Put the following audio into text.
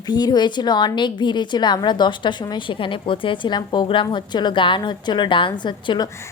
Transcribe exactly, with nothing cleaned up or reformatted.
ভিড় হয়েছিল, অনেক ভিড় হয়েছিল। আমরা দশটার সময় সেখানে পৌঁছেছিলাম। প্রোগ্রাম হচ্ছিলো, গান হচ্ছিলো, ডান্স হচ্ছিলো।